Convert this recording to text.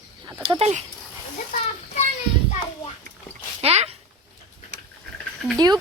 അതൊക്കെ തന്നെ. ഏ ഡ്യൂ.